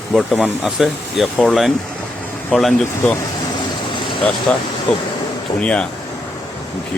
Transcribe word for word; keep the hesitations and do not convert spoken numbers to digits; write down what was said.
বৰ্তমান আছে। ইয়াৰ four line four লাইনযুক্ত ৰাস্তা, খুব ধুনীয়া।